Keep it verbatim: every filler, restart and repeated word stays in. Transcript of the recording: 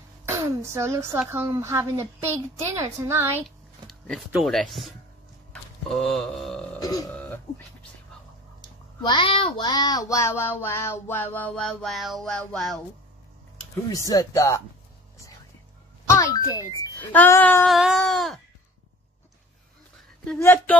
So it looks like I'm having a big dinner tonight. Let's do this. Uh, Wow, wow, wow, wow, wow, wow, wow, wow, wow, wow, wow. Who said that? I did. Ah! Let go!